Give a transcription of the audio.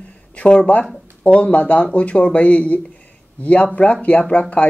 Çorba olmadan o çorbayı yaprak yaprak.